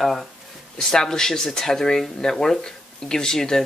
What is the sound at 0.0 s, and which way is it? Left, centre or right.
Speech, centre.